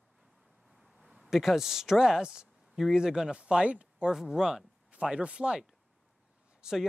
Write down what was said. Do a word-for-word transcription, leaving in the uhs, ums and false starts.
Because stress, you're either gonna fight or run, fight or flight. So you